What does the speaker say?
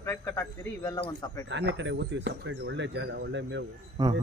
Separate cut ಹಾಕ್ತೀರಿ, ಇವೆಲ್ಲ ಒಂದು ಸಪ್ರೇಟ್. ಆನೆ ಕಡೆ ಹೋಗ್ತೀವಿ, ಸಪ್ರೇಟ್ ಒಳ್ಳೆ ಜಾಗ, ಒಳ್ಳೆ ಮೇವು.